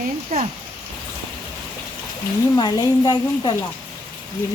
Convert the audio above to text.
ಎಂತ ಈ ಮಳೆಯಿಂದಾಗಿ ಉಂಟಲ್ಲ.